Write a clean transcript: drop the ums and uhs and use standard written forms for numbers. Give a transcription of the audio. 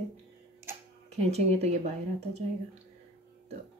खींचेंगे तो ये बाहर आता जाएगा। तो।